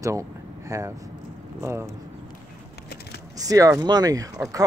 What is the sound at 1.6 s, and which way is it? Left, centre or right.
Speech, right.